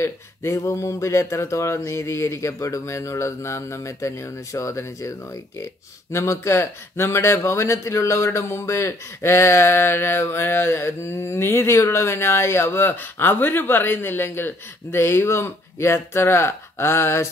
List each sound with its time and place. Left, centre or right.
0.0 s speech: left